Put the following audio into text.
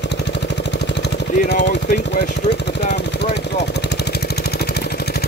You know, I think we're stripped the damn threads off it.